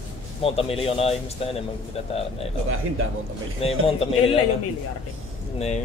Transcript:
Monta miljoonaa ihmistä enemmän kuin mitä täällä meillä on. No vähintään monta miljoonaa. Niin, monta miljoonaa. Ellei jo miljardi. Niin.